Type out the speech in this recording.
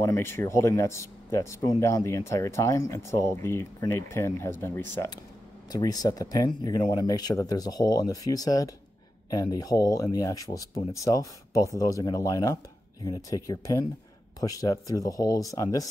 Want to make sure you're holding that spoon down the entire time until the grenade pin has been reset. To reset the pin, you're going to want to make sure that there's a hole in the fuse head and the hole in the actual spoon itself. Both of those are going to line up. You're going to take your pin, push that through the holes on this